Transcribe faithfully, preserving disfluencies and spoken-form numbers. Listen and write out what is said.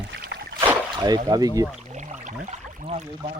આ એક આવી ગયો.